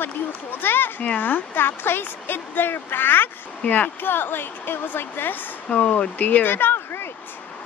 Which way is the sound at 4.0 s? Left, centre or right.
Left.